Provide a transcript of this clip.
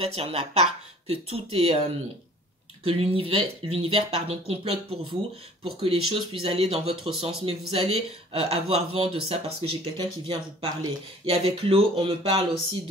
Il n'y en a pas, que tout est... que l'univers pardon, complote pour vous, pour que les choses puissent aller dans votre sens. Mais vous allez avoir vent de ça parce que j'ai quelqu'un qui vient vous parler. Et avec l'eau, on me parle aussi.